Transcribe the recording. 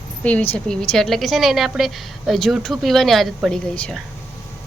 PV છે, PV છે, એટલે કે છે ને એને આપણે જૂઠું પીવાની આદત પડી ગઈ છે.